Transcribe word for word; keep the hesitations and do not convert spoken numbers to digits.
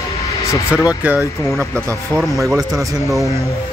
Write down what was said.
Se observa que hay como una plataforma, igual están haciendo un